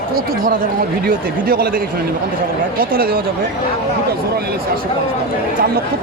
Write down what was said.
কত ধরা যাবে আমার ভিডিওতে? ভিডিও কলে দেখে শুনে নেবে। কোন সাগর ভাই, কত হলে দেওয়া যাবে? দুটো জোড়া নিলে 405। 4 লক্ষ।